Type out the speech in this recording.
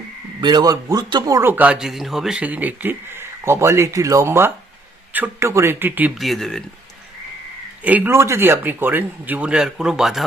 বেরোবার গুরুত্বপূর্ণ কাজ যেদিন হবে সেদিন একটি কপালে একটি লম্বা ছোট্ট করে একটি টিপ দিয়ে দেবেন। এইগুলো যদি আপনি করেন, জীবনে আর কোনো বাধা।